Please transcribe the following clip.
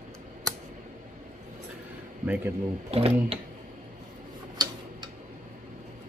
Make it a little pointy.